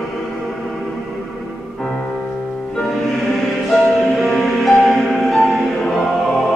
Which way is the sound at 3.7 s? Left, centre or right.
Centre.